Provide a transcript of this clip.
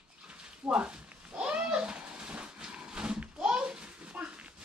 What?